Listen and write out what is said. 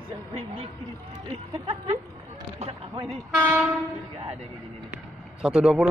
Siapa yang bikin? Apa ini? Ini nggak ada kayak gini nih. 120.